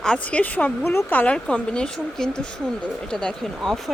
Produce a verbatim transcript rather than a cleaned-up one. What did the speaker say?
আজকের সবগুলো colour combination কিন্তু সুন্দর। এটা দেখেন অফ।